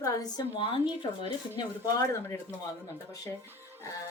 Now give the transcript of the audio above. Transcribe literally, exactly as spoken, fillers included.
പ്രാവശ്യം വാങ്ങിയിട്ടുള്ളവർ പിന്നെ ഒരുപാട് നമ്മുടെ അടുത്ത് നിന്ന് വാങ്ങുന്നുണ്ട്. പക്ഷേ ആ,